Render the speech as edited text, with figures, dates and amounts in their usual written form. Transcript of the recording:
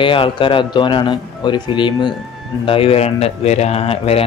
ആൾക്കാരെ അധ്വാനമാണ് ഒരു ഫിലിം ഉണ്ടായി വരാൻ.